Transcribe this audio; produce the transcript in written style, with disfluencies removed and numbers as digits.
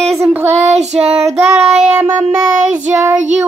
Is in pleasure that I am a measure. You.